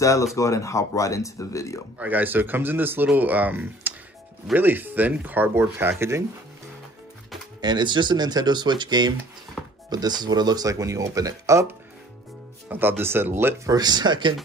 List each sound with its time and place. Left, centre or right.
0.0 s speech: left
2.0 s speech: right
7.6 s speech: right
12.6 s speech: right
13.7 s speech: right